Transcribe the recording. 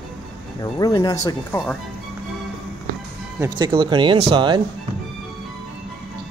A really nice looking car. And if you take a look on the inside,